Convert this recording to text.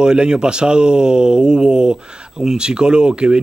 El año pasado hubo un psicólogo que venía.